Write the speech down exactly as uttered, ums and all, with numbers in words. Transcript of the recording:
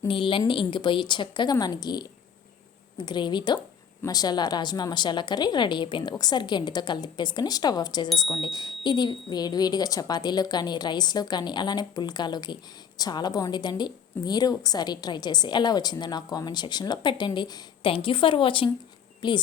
నీళ్ళన్నీ ఇంకిపోయి చక్కగా మనకి గ్రేవీతో మసాలా రాజ్మా మసాలా కర్రీ రెడీ అయిపోయింది. ఒకసారి గెంటితో కలిపేసుకుని స్టవ్ ఆఫ్ చేసేసుకోండి. ఇది వేడివేడిగా చపాతీలో కానీ, రైస్లో కానీ, అలానే పుల్కాలోకి చాలా బాగుండిద్దండి. మీరు ఒకసారి ట్రై చేసి ఎలా వచ్చిందో నాకు కామెంట్ సెక్షన్లో పెట్టండి. Thank you for watching. Please.